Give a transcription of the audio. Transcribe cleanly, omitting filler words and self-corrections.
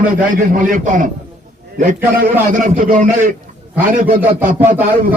దయచేసి మళ్ళీ చెప్తాను, ఎక్కడ కూడా అదనపు తూకం ఉన్నాయి, కానీ కొంత తప్ప తారు.